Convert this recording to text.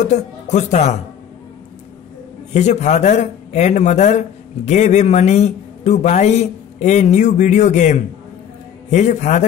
खुश था। His father and mother gave him money to buy a new video game. His father.